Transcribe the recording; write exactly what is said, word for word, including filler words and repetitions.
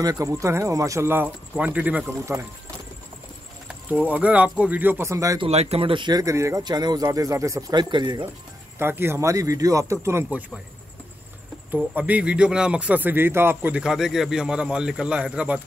में कबूतर हैं और माशाल्लाह क्वांटिटी में कबूतर हैं। तो अगर आपको वीडियो पसंद आए तो लाइक, कमेंट और शेयर करिएगा, चैनल को ज़्यादा से ज़्यादा सब्सक्राइब करिएगा ताकि हमारी वीडियो आप तक तुरंत पहुंच पाए। तो अभी वीडियो बनाना मकसद सिर्फ यही था, आपको दिखा दे कि अभी हमारा माल निकल रहा है हैदराबाद।